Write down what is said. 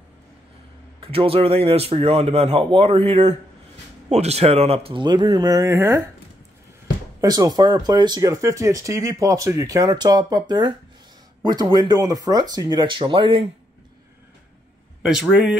Controls everything. There's for your on-demand hot water heater. We'll just head on up to the living room area here. Nice little fireplace. You got a 50-inch TV, pops into your countertop up there with the window in the front so you can get extra lighting. Nice